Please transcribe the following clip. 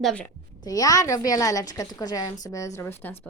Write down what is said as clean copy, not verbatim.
Dobrze, to ja robię laleczkę, tylko że ja ją sobie zrobię w ten sposób.